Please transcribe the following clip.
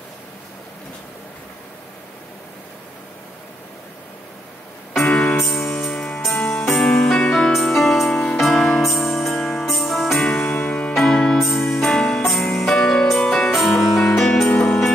(no speech)